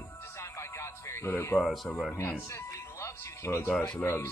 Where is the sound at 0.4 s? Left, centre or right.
Left.